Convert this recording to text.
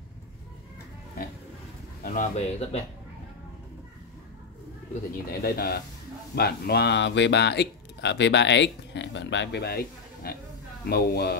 Đấy. Loa về rất đẹp. Có thể nhìn thấy đây là bản loa V3X, V3EX, bản V3X. Đấy. Màu.